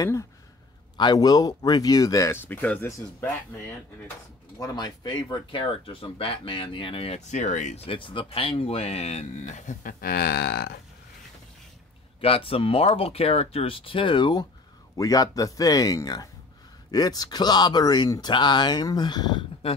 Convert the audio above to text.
I will review this because this is Batman, and it's one of my favorite characters from Batman, the animated series. It's the Penguin. Got some Marvel characters too. We got the Thing. It's clobbering time.